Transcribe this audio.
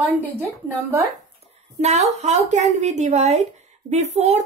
One digit number. Now how can we divide? Before